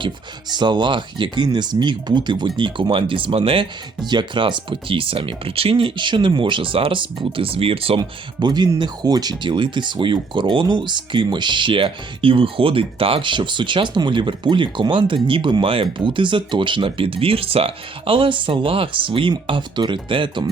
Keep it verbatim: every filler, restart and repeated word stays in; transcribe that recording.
Салах, який не зміг бути в одній команді з Мане, якраз по тій самій причині, що не може зараз бути з Вірцом, бо він не хоче ділити свою корону з кимось ще. І виходить так, що в сучасному Ліверпулі команда ніби має бути заточена під Вірца, але Салах своїм авторитетом.